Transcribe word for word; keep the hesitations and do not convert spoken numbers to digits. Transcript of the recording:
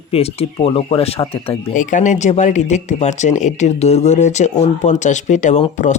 পেজটি ফলো করে সাথে থাকবে। এখানে যে বাড়িটি দেখতে পাচ্ছেন, এটির দৈর্ঘ্য রয়েছে উনপঞ্চাশ ফিট এবং প্রস্থ।